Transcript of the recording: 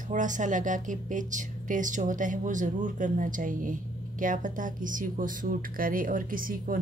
थोड़ा सा लगा के पैच टेस्ट जो होता है वो ज़रूर करना चाहिए। क्या पता किसी को सूट करे और किसी को।